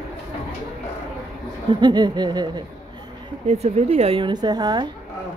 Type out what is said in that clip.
It's a video. You want to say hi?